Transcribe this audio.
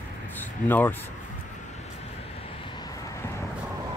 It's north.